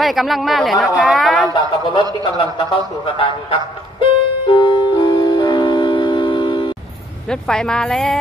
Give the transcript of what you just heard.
ฟกำลังมาเลยนะคะ จากขบวนรถที่กำลังจะเข้าสู่สถานีครับ รถไฟมาแล้